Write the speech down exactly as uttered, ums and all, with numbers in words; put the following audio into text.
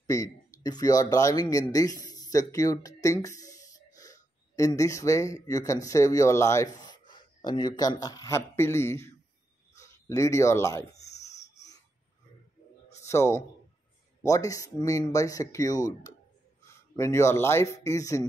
Speed. If you are driving in these secured things, in this way you can save your life and you can happily lead your life. So what is mean by secured? When your life is in